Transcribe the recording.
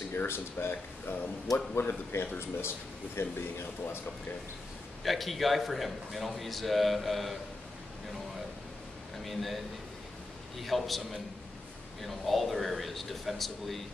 Garrison's back. What have the Panthers missed with him being out the last couple games? Yeah, key guy for him. You know, he's I mean, he helps them in, you know, all their areas, defensively.